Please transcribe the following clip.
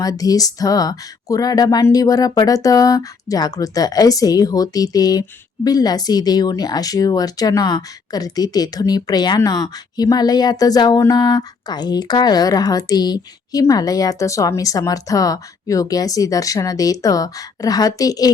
समाधीस्थ कुऱ्हाड मांडीवर पडत जागृत ऐसे होती ते. भिल्लासी देऊन आशीर्वचन करती तेथुनी प्रयाण हिमालयात जाऊन काही काळ राहती. हिमालयात स्वामी समर्थ योग्यासी दर्शन देत राहती.